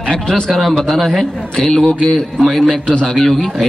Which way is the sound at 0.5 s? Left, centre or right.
Centre.